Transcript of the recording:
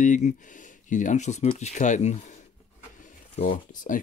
Hier die Anschlussmöglichkeiten. Ja, das ist eigentlich